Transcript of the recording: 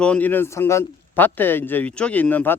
이런 상간 밭에 이제 위쪽에 있는 밭.